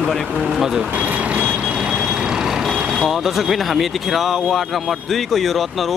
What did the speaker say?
गरेको। हजुर। दर्शकबिन, हामी यतिखेर वार्ड नम्बर 2 को यो रत्न।